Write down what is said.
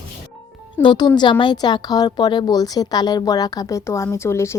নতুন জামাই চা খাওয়ার পরে বলছে তালের বড়া খাবে, তো আমি চলে এসেছি।